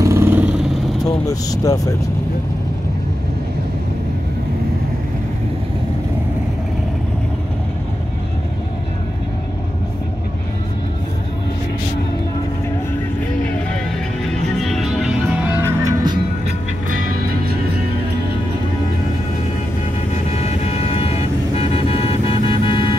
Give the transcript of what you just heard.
Told him to stuff it.